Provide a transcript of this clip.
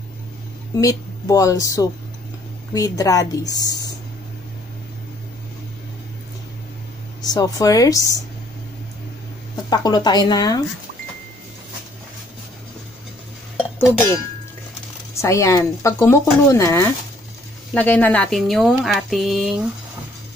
Meatball soup with radish. So first, magpakulo tayo ng tubig. So ayan, pag kumukulo na, lagay na natin yung ating